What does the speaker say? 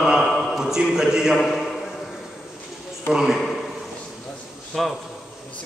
Оцінка діям сторони.